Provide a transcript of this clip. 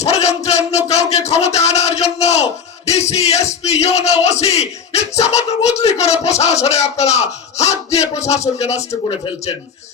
ষড়যন্ত্র অন্য কাউকে ক্ষমতা আনার জন্য DC, SP, UNO, OC ইচ্ছামতো বদলি করে প্রশাসনে আপনারা হাত দিয়ে প্রশাসনকে নষ্ট করে ফেলছেন।